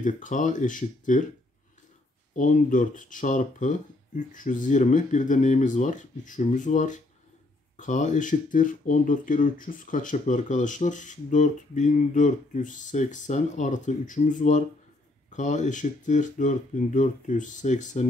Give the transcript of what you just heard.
K eşittir 14 çarpı 320. Bir de neyimiz var? 3'ümüz var. K eşittir 14 kere 300 kaç yapıyor arkadaşlar? 4480 artı 3'ümüz var. K eşittir 4480.